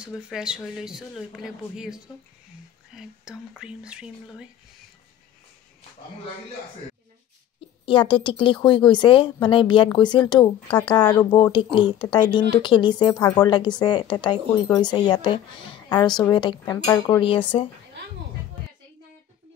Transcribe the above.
চবে ফ্ৰেছ হৈ লৈছোঁ, লৈ পেলাই বহি আছোঁ একদম ক্ৰীম চ্ৰীম লৈ। ইয়াতে টিকলি শুই গৈছে, মানে বিয়াত গৈছিলতো কাকা আৰু বৌ টিকলি, তাই দিনটো খেলিছে, ভাগৰ লাগিছে, তাই শুই গৈছে ইয়াতে আৰু চবে তাইক পেম্পাৰ কৰি আছে।